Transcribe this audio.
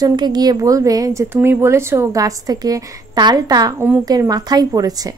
জনকে গিয়ে বলবে যে তুমি বলেছো গাছ থেকে তালটা অমুকের মাথায় পড়েছে।